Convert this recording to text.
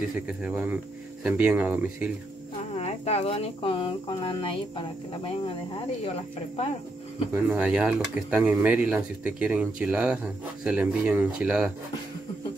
Dice que se envían a domicilio. Ajá, está Donny con la Anaí para que la vayan a dejar y yo las preparo. Bueno, allá los que están en Maryland, si usted quieren enchiladas, se le envían enchiladas.